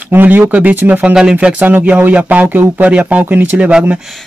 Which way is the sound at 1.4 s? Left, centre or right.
Right.